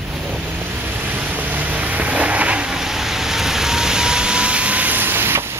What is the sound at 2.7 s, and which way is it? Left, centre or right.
Vehicle, centre.